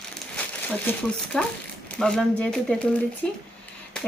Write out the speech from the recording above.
হচ্ছে ফুচকা। ভাবলাম যেহেতু তেঁতুল দিচ্ছি।